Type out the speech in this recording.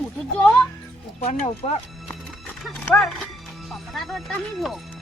મોઢું જ જોવો. ઉપર ને ઉપર ઉપર. કપડા તો તમે જો.